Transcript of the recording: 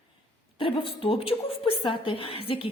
Треба в стовпчику вписати, з яких